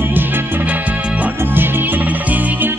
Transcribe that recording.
Bor seni sevgan.